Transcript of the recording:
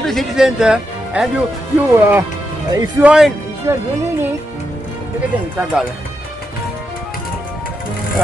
City Center, and if you are really need, you get in.